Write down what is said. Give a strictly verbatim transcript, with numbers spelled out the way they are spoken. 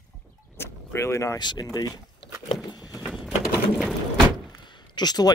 Really nice indeed. Just to let